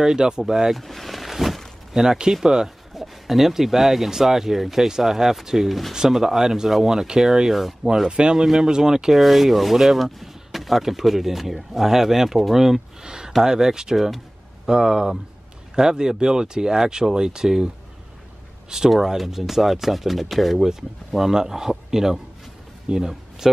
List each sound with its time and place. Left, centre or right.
0.0 s speech: centre
0.7 s vehicle: centre
2.0 s speech: centre
8.1 s speech: right
8.4 s speech: centre
13.0 s speech: centre
13.9 s speech: centre
14.7 s speech: centre
18.9 s speech: centre